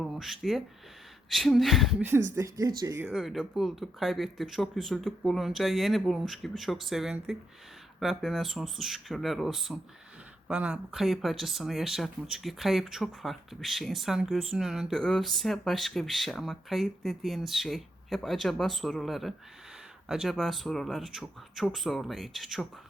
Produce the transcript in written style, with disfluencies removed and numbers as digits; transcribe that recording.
Bulmuş diye. Şimdi biz de geceyi öyle bulduk, kaybettik, çok üzüldük bulunca yeni bulmuş gibi çok sevindik. Rabbime sonsuz şükürler olsun. Bana bu kayıp acısını yaşatma. Çünkü kayıp çok farklı bir şey. İnsan gözünün önünde ölse başka bir şey ama kayıp dediğiniz şey hep acaba soruları. Acaba soruları çok çok zorlayıcı, çok.